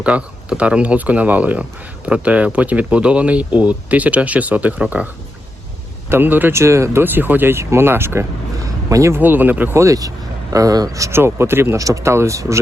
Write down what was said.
Роках татаро-монгольською навалою, проте потім відбудований у 1600-х роках. Там, до речі, досі ходять монашки. Мені в голову не приходить, що потрібно, щоб сталося в